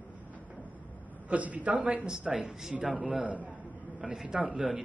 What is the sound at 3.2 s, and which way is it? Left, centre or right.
Speech, right.